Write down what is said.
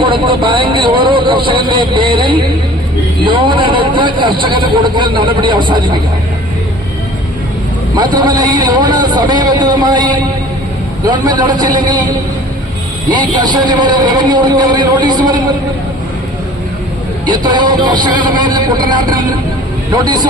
കൊടുത്ത് ബാങ്ക് ഓരോ കർഷകന്റെ പേരിൽ ലോൺ എടുത്ത് കർഷകന് കൊടുക്കൽ നടപടി അവസാനിപ്പിക്കണം. മാത്രമല്ല, ഈ ലോണ് സമയബന്ധിതമായി ഗവൺമെന്റ് അടച്ചില്ലെങ്കിൽ ഈ കർഷകന് പേരിൽ revenue recovery notice വരും. എത്രയോ കർഷകരുടെ പേരിൽ കുട്ടനാട്ടിൽ നോട്ടീസ്.